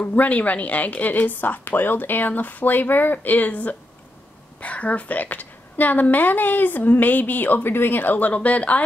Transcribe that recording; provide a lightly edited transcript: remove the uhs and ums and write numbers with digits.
Runny, runny egg. It is soft-boiled and the flavor is perfect. Now the mayonnaise may be overdoing it a little bit. I